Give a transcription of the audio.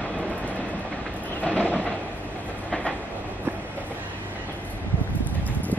(no speech)